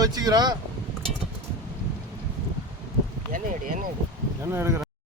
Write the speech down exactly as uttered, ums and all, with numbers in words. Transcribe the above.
வச்சுக்கிறோம். எண்ணெய் எடு, எண்ணெய் எடு. என்ன எடுக்கிறேன்.